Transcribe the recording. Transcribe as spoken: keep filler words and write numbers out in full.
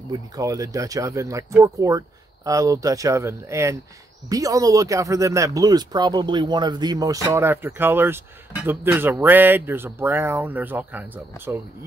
Would you call it a Dutch oven? Like four quart uh, little Dutch oven. And be on the lookout for them. That blue is probably one of the most sought after colors. The, there's a red, there's a brown, there's all kinds of them. So